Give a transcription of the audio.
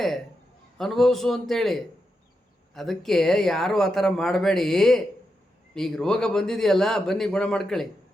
ಅನುಭವಿಸು ಅಂತೇಳಿ. ಅದಕ್ಕೆ ಯಾರೂ ಆ ಥರ ಮಾಡಬೇಡಿ. ಈಗ ರೋಗ ಬಂದಿದೆಯಲ್ಲ, ಬನ್ನಿ ಗುಣ ಮಾಡ್ಕೊಳ್ಳಿ.